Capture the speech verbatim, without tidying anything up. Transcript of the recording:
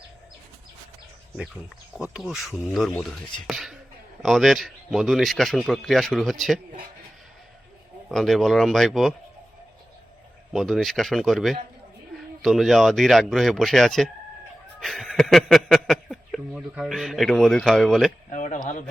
দেখুন কত সুন্দর মধু হয়েছে। আমাদের মধু নিষ্কাশন প্রক্রিয়া শুরু হচ্ছে। আমাদের বলরাম ভাইপো মধু নিষ্কাশন করবে। তনুজা অধীর আগ্রহে বসে আছে, মধু খাবে বলে। একটু মধু খাবে বলে। ওটা ভালো।